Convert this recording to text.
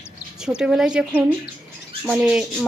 ছোটোবেলায় যখন মানে।